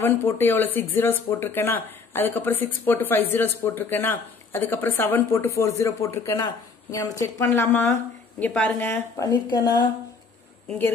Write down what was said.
7 போட்டு எவ்வளோ 6 zeros போட்டிருக்கேனா, அதுக்கப்புறம் 6 போட்டு 5 zeros போட்டிருக்கேனா, அதுக்கப்புறம் 7 போட்டு 4 0 போட்டிருக்கேனா. இங்கே நம்ம செக் பண்ணலாமா? இங்கே பாருங்க, பண்ணிருக்கேனா? இங்கே.